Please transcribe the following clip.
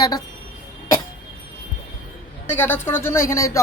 Attach করার জন্য এখানে।